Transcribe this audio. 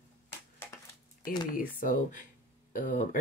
Envious. So,